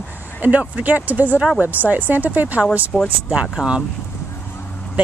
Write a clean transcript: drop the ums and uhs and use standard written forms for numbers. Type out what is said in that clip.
And don't forget to visit our website, santafepowersports.com.